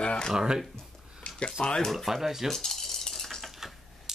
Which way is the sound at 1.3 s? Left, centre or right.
Left.